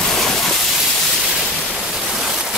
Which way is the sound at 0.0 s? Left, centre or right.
Centre.